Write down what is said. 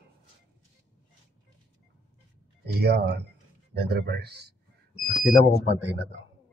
Ayan. Then reverse. Tapos tingnan mo kung pantay na to.